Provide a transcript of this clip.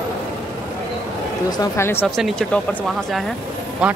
तो दोस्तों हम फाइनली सबसे नीचे टॉप पर से वहाँ से आए हैं। वहाँ।